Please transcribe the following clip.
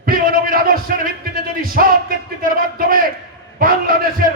প্রিয় নবীর আদর্শের ভিত্তিতে যদি সৎ নেতৃত্বের মাধ্যমে বাংলাদেশের।